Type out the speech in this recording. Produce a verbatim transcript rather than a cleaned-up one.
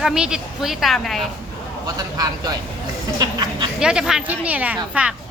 ก็มีติดผู้ติดตามใด ว่าท่านผ่านจ่อย เดี๋ยวจะผ่านคลิปนี้แหละ ฝาก